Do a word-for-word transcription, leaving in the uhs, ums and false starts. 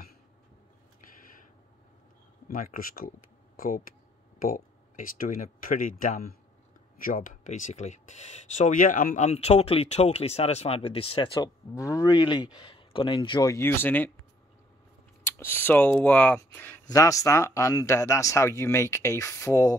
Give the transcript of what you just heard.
Microscope, but it's doing a pretty damn job basically. So yeah, I'm, I'm totally totally satisfied with this setup. Really gonna enjoy using it. So uh, that's that, and uh, that's how you make a four.